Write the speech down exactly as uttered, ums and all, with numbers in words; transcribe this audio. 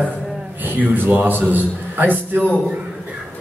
Huge losses. I still.